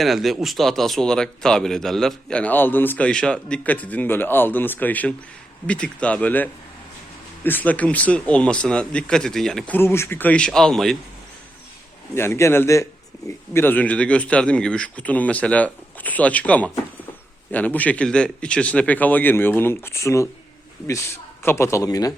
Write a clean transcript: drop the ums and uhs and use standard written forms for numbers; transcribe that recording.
Genelde usta hatası olarak tabir ederler. Yani aldığınız kayışa dikkat edin. Böyle aldığınız kayışın bir tık daha böyle ıslakımsı olmasına dikkat edin. Yani kurumuş bir kayış almayın. Yani genelde biraz önce de gösterdiğim gibi şu kutunun mesela kutusu açık ama yani bu şekilde içerisine pek hava girmiyor. Bunun kutusunu biz kapatalım yine.